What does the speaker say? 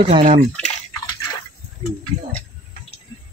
2 năm.